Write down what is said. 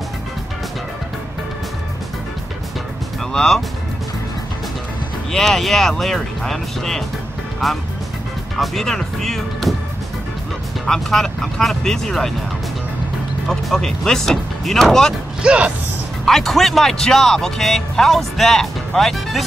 Hello? Yeah, Larry, I understand. I'll be there in a few. I'm kind of busy right now. Okay, listen. You know what? Yes! I quit my job, okay? How's that? All right? This